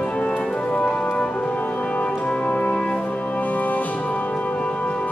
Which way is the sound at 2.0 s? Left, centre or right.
Left.